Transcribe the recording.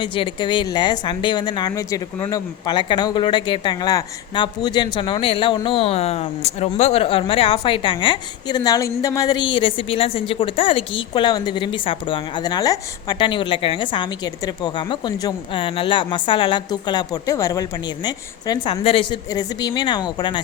எடுக்கவே இல்லை. சண்டே வந்து நான்வெஜ் எடுக்கணும்னு பல கனவுகளோடு கேட்டாங்களா. நான் பூஜைன்னு சொன்னோடனே எல்லாம் ஒன்றும் ரொம்ப ஒரு மாதிரி ஆஃப் ஆகிட்டாங்க. இருந்தாலும் இந்த மாதிரி ரெசிபிலாம் செஞ்சு கொடுத்தா அதுக்கு ஈக்குவலாக வந்து விரும்பி சாப்பிடுவாங்க. அதனால் பட்டாணி உருளைக்கிழங்கு சாமிக்கு எடுத்துகிட்டு போகாமல் கொஞ்சம் நல்லா மசாலாலாம் தூக்கலாக போட்டு வறுவல் பண்ணியிருந்தேன். ஃப்ரெண்ட்ஸ், அந்த ரெசிபியுமே நான் அவங்க கூட நான்.